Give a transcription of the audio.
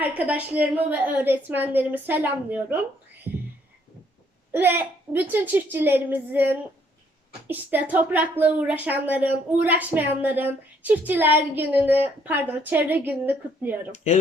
Arkadaşlarımı ve öğretmenlerimi selamlıyorum. Ve bütün çiftçilerimizin, işte toprakla uğraşanların, uğraşmayanların çiftçiler gününü, pardon, çevre gününü kutluyorum.